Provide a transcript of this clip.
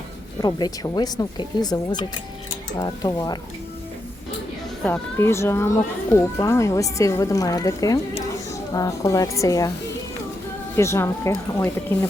Роблять висновки і завозять товар. Так, піжамок купа. І ось ці ведмедики. Колекція піжамки. Ой, такі.